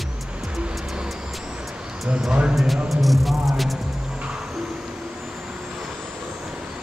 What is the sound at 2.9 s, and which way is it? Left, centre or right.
Music, centre.